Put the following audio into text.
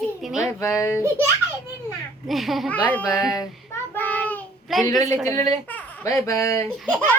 ಸಿಗ್ತೀನಿ. Bye bye bye bye. Bye bye. Bye bye.